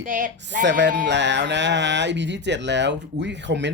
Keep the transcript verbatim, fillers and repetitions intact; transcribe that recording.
เจ็ด เจ็ด แล้วนะฮะ EP ที่ เจ็ด แล้ว อุ้ยคอมเมนต์